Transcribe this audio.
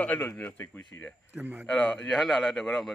အဲ့လိုမျိုးစိတ်ကူးရှိတယ်။ အဲ့တော့ ရဟန္တာလည်း တပည့်တော်မ